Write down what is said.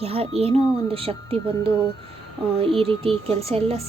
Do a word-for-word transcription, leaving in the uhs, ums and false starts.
ಯಾ ಏನೋ ಒಂದು ಶಕ್ತಿ ಬಂದು ಈ ರೀತಿ ಕೆಲಸ ಎಲ್ಲ.